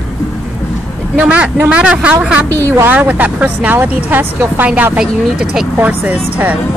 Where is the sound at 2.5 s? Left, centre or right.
Left.